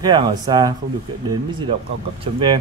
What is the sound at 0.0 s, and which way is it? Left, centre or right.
Speech, centre.